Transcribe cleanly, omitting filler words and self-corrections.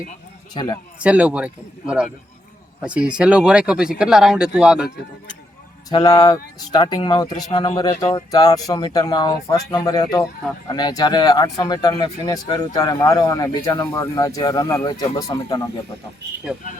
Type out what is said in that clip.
છેલ્લે. છેલ્લે ઊભો રાખ્યો, બરાબર. પછી છેલ્લે ઊભો રાખ્યો પછી કેટલા રાઉન્ડે તું આગળ થયો હતો? છેલ્લા સ્ટાર્ટિંગમાં હું 30મા નંબરે હતો, 400 મીટરમાં હું ફર્સ્ટ નંબરે હતો. અને જ્યારે 800 મીટર મેં ફિનિશ કર્યું ત્યારે મારો અને બીજા નંબરના જે રનર વચ્ચે 200 મીટરનો ગેપ હતો.